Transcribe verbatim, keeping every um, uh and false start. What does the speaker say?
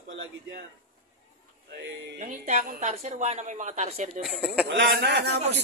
Palagi dyan. Ay, Nangita akong tarsier, wala na may mga tarsier doon sa dulo. Wala na.